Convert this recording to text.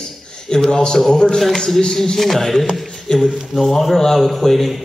It would also overturn Citizens United. It would no longer allow equating